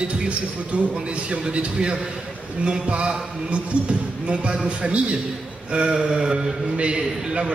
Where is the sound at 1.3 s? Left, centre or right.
Right.